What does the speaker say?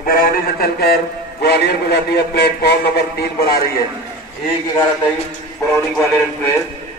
बरौनी से चलकर ग्वालियर को जाती है, प्लेटफॉर्म नंबर 3 पर आ रही है। 11123 बरौनी ग्वालियर एक्सप्रेस।